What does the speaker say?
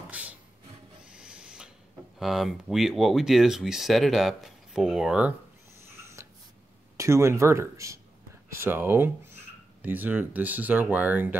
What we did is we set it up for two inverters. So this is our wiring.